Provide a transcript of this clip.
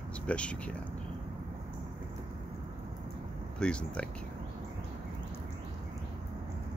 As best you can. Please and thank you.